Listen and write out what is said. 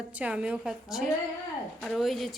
খাচ্ছে, আমিও খাচ্ছি। আর ওই যে।